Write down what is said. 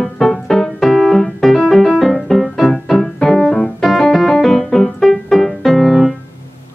(no speech)